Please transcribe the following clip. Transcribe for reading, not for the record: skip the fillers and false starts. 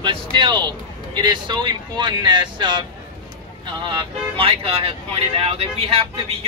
But still, it is so important, as Micah has pointed out, that we have to be.